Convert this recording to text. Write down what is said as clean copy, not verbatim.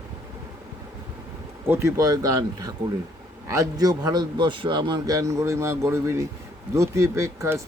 কতিপয় গান ঠাকুরের। আর্য ভারতবর্ষ আমার জ্ঞান গরিমা গরবিনী, দ্যুতি প্রেক্ষা।